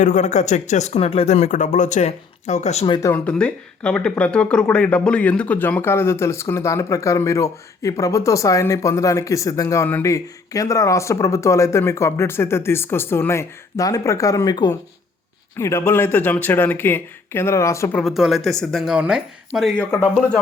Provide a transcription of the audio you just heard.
మీరు కనుక చెక్ చేసుకున్నట్లయితే మీకు డబ్బులు వచ్చే అవకాశం అయితే ఉంటుంది. కాబట్టి ప్రతి ఒక్కరు కూడా ఈ డబ్బులు ఎందుకు జమ కాలేదో తెలుసుకుని దాని ప్రకారం మీరు ఈ ప్రభుత్వ సాయాన్ని పొందడానికి సిద్ధంగా ఉండండి. కేంద్ర రాష్ట్ర ప్రభుత్వాలు అయితే మీకు అప్డేట్స్ అయితే తీసుకొస్తూ ఉన్నాయి. దాని ప్రకారం మీకు ఈ డబ్బులను అయితే జమ చేయడానికి కేంద్ర రాష్ట్ర ప్రభుత్వాలు అయితే సిద్ధంగా ఉన్నాయి. మరి ఈ యొక్క డబ్బులు జమ